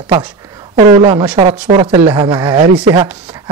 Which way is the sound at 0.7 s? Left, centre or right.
Right.